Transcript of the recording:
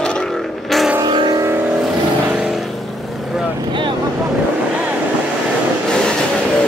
Bruh. Yeah, my fucking ass.